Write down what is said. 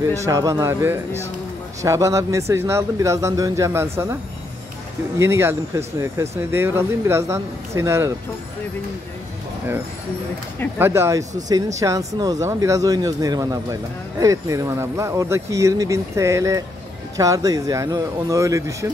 Şaban abi. Şaban abi mesajını aldım. Birazdan döneceğim ben sana. Yeni geldim kasinoya. Kasinoyu devralayım, birazdan seni ararım. Çok sevinecek. Evet. Hadi Aysu, senin şansın o zaman. Biraz oynuyoruz Neriman ablayla. Evet Neriman abla. Oradaki 20.000 TL kârdayız yani. Onu öyle düşün.